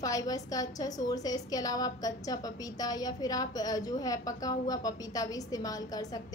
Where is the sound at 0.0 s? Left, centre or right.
Centre.